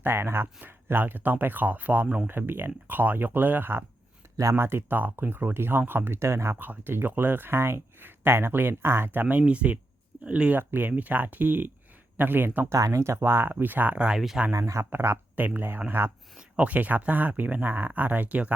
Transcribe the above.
แต่นะครับ เราจะต้องไปขอฟอร์มลงทะเบียน ขอยกเลิกครับ แล้วมาติดต่อคุณครูที่ห้องคอมพิวเตอร์นะครับ เขาจะยกเลิกให้ แต่นักเรียนอาจจะไม่มีสิทธิ์เลือกเรียนวิชาที่นักเรียนต้องการเนื่องจากว่าวิชารายวิชานั้นครับ รับเต็มแล้วนะครับ โอเคครับ ถ้าหากมีปัญหาอะไรเกี่ยวกับ